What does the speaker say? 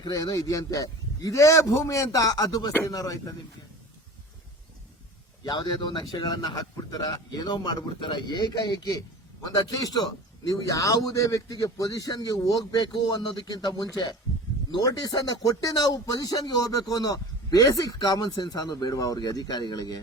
ಎಕರೆ ಏನೋ ಇದೆಯಂತೆ. ಇದೇ ಭೂಮಿ ಅಂತ ಹದ್ದುಬಸ್ತು ಏನಾರು ಆಯ್ತಾ ನಿಮ್ಗೆ? ಯಾವ್ದೇದೋ ನಕ್ಷೆಗಳನ್ನ ಹಾಕ್ಬಿಡ್ತಾರ, ಏನೋ ಮಾಡ್ಬಿಡ್ತಾರ. ಏಕಾಏಕಿ ಒಂದ್ ಅಟ್ಲೀಸ್ಟ್ ನೀವು ಯಾವುದೇ ವ್ಯಕ್ತಿಗೆ ಪೊಸಿಷನ್ಗೆ ಹೋಗ್ಬೇಕು ಅನ್ನೋದಕ್ಕಿಂತ ಮುಂಚೆ ನೋಟಿಸ್ ಅನ್ನ ಕೊಟ್ಟೆ ನಾವು ಪೊಸಿಷನ್ಗೆ ಹೋಗ್ಬೇಕು ಅನ್ನೋ basic common sense ಅನ್ನೋ ಬೇಡವಾ ಅವ್ರಿಗೆ, ಅಧಿಕಾರಿಗಳಿಗೆ?